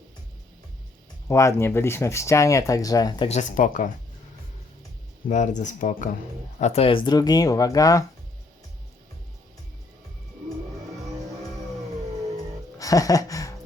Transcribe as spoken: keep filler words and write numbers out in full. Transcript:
Ładnie, byliśmy w ścianie, także, także spoko. Bardzo spoko. A to jest drugi, uwaga.